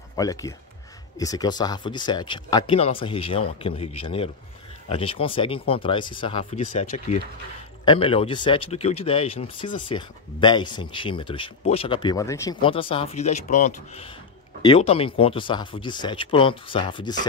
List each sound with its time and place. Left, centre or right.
0.1 s speech: centre